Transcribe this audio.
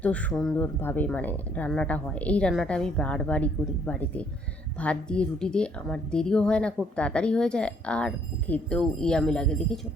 সুন্দরভাবে মানে রান্নাটা হয়। এই রান্নাটা আমি বারবারই করি বাড়িতে। ভাত দিয়ে রুটি দিয়ে আমার দেরিও হয় না, খুব তাড়াতাড়ি হয়ে যায় আর খেতেও ইয়ামি লাগে, দেখেছো?